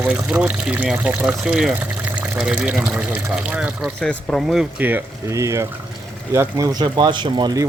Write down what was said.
Весь бруд, хімія попрацює, перевіримо результат. Триває процес промивки, і, як ми вже бачимо, ліва